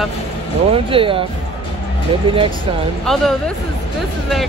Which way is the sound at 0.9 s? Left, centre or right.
Centre.